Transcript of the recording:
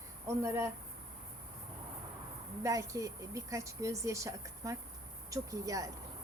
Onlara belki birkaç gözyaşı akıtmak çok iyi geldi.